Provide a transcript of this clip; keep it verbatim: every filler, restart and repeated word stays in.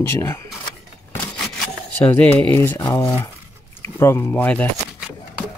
You know. So there is our problem why the